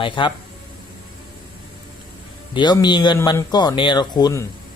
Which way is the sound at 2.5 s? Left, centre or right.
Centre.